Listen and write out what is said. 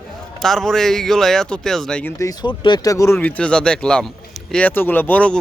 তারপরে এইগুলো এত তেজ নাই, কিন্তু এই ছোট্ট একটা গরুর ভিতরে যা দেখলাম, এই এতগুলা বড় গরু।